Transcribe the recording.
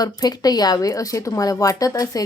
Perfect यावे असे तुम्हाला वाटत असेल.